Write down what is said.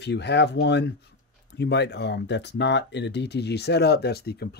If you have one, you might, that's not in a DTG setup, that's the complete.